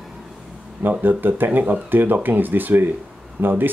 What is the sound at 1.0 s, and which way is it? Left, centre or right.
Speech, right.